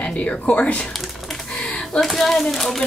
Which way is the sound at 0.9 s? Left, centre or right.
Centre.